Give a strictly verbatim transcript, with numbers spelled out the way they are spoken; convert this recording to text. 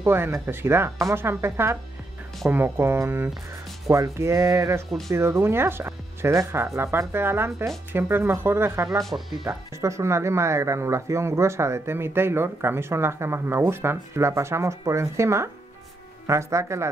De necesidad. Vamos a empezar como con cualquier esculpido de uñas. Se deja la parte de adelante, siempre es mejor dejarla cortita. Esto es una lima de granulación gruesa de Temi Taylor, que a mí son las que más me gustan. La pasamos por encima hasta que la